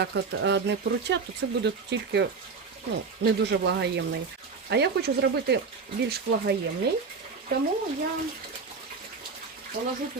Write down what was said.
Так от одне пруття, то це буде тільки, ну, не дуже влагоємний. А я хочу зробити більш влагоємний, тому я положу.